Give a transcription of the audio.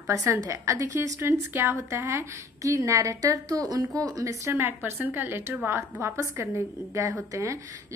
पसंद है। अब देखिए स्टूडेंट्स, क्या होता है कि नैरेटर तो उनको मिस्टर मैकपर्सन का लेटर वापस करने गए होते हैं,